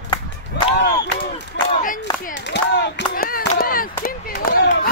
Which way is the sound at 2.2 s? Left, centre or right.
Left.